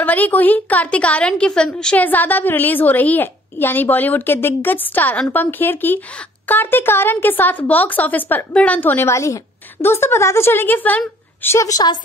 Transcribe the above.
फरवरी को ही कार्तिक आर्यन की फिल्म शहजादा भी रिलीज हो रही है। यानी बॉलीवुड के दिग्गज स्टार अनुपम खेर की कार्तिक आर्यन के साथ बॉक्स ऑफिस पर भिड़ंत होने वाली है। दोस्तों बताते चलें कि फिल्म शिव शास्त्री।